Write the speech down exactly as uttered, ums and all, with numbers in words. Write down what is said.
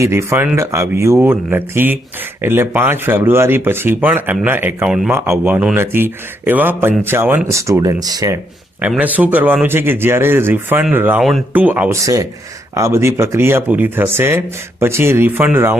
Refund આવ્યું નથી, એટલે પાંચ ફેબ્રુઆરી પછી પણ એમના એકાઉન્ટમાં આવવાનું નથી. એવા પંચાવન સ્ટુડન્ટ્સ છે. એમણે શું કરવાનું છે કે જ્યારે refund round two આવશે, આ બધી પ્રક્રિયા પૂરી થશે પછી રિફંડ રાઉન્ડ.